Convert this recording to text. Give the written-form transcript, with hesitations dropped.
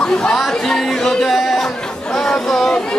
À tire d'aile.